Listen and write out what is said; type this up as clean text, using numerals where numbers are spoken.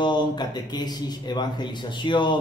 Catequesis, evangelización.